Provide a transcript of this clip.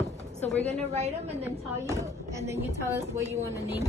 So we're gonna write them and then tell you, and then you tell us what you want to name.